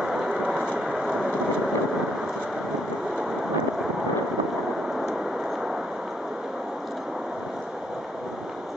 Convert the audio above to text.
(no speech)